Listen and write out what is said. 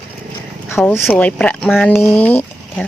เขาสวยประมาณนี้